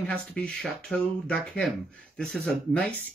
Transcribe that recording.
Has to be Chateau d'Yquem. This is a nice,